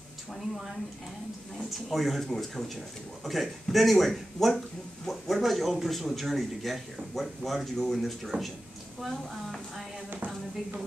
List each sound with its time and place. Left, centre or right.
1.7 s speech: centre
8.3 s speech: right
9.1 s a woman's voice: centre